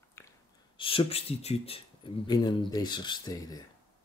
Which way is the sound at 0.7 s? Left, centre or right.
Centre.